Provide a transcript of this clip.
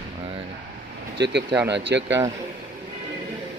Đấy. Chiếc tiếp theo là chiếc.